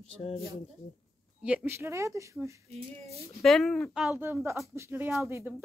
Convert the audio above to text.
Çağırırım. 70 liraya düşmüş. İyi. Ben aldığımda 60 liraya aldıydım.